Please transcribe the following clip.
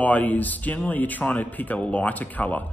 Is generally you're trying to pick a lighter color.